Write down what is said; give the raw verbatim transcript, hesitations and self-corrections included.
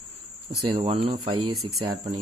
So இது ஒன்று five six add பண்ணி.